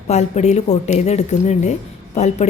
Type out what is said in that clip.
പാൽപ്പൊടിയിൽ coat ചെയ്തെടുക്കുന്നുണ്ട്. പാൽപ്പൊടി.